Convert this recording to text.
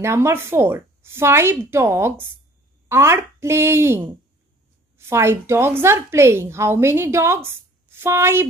Number 4, 5 dogs are playing. 5 dogs are playing. How many dogs? 5.